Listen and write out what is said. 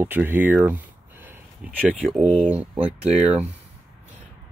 Filter here. You check your oil right there.